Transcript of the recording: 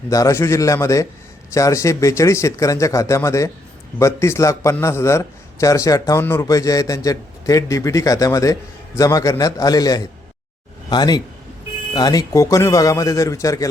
धाराशिव जिल्ह्यामध्ये 442 शेतकऱ्यांच्या खात्यामध्ये 32,50,458 रुपये जे आहे त्यांच्या थेट DBT खात्यामध्ये जमा करण्यात आलेले आहेत. आणि कोकण विभागामध्ये जर विचार केला.